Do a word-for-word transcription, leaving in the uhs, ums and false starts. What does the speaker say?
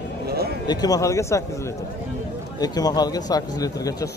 Ikki mahalga sakkiz litr. Ikki mahalga sakkiz litrgacha.